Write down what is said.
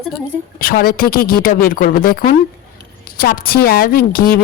সরের থেকে ঘিটা বের করব। দেখুন চাপছি আর ঘি।